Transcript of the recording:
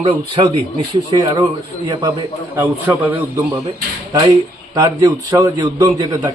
আমরা উৎসাহ দিই, নিশ্চয়ই সে আরও ইয়ে পাবে, উৎসাহ পাবে, উদ্যম পাবে। তাই তার যে উৎসাহ, যে উদ্যম যেটা।